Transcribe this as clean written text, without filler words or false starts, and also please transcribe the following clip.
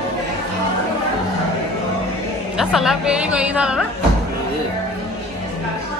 That's a lot, baby. You gonna eat all of that? Yeah.